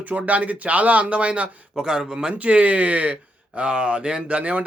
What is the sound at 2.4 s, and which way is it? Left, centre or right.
Speech, right.